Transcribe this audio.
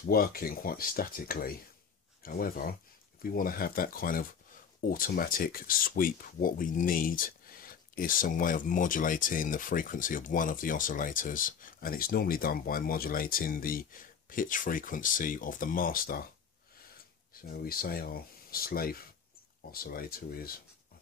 Working quite statically. However, if we want to have that kind of automatic sweep, what we need is some way of modulating the frequency of one of the oscillators, and it's normally done by modulating the pitch frequency of the master. So we say our slave oscillator is